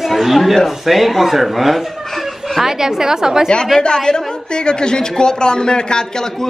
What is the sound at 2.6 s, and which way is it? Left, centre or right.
Speech, centre.